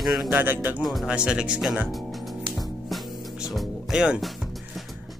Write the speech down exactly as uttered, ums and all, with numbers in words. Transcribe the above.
Ano lang dadagdag mo, naka-S L X ka na. So, ayun.